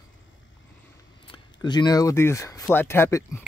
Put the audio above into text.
Because you know, with these flat tappet